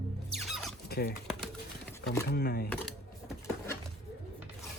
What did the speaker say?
โอเค กล่องข้างใน